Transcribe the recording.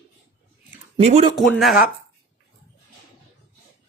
มีพุทธคุณนะครับ